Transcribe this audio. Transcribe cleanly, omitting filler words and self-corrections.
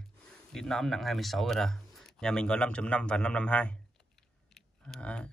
Đít nõm nặng 26 g. Nhà mình có 5.5 và 552. Đấy.